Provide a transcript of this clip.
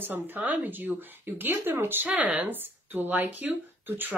some time with you, you give them a chance to like you, to trust.